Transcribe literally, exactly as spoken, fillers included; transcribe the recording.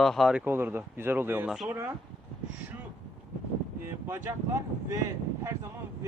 Harika olurdu. Güzel oluyor onlar. Ee, Sonra şu e, bacaklar ve her zaman V.